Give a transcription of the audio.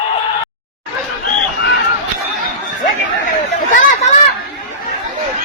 চালা চালা।